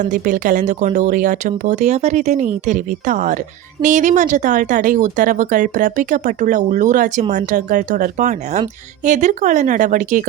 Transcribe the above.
சந்திப்பில் கலந்து கொண்டு உரையாற்றும் போதே அவர் இதனை தெரிவித்தார். நீதிமன்றத்தால் தடை உத்தரவுகள் பிறப்பிக்கப்பட்டுள்ள உள்ளூராட்சி மன்றங்கள் தொடர்பான எதிர்கால நடவடிக்கைகள்.